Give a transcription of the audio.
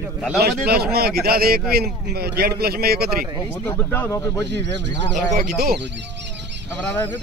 Plus પ્લસમાં કીધા છે 21, Z પ્લસમાં 31. તમે કોઈ કીધું?